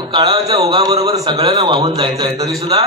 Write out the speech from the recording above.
काळाच्या ओघाबरोबर सगळ्यांना वाहून जायचं आहे, तरी सुद्धा.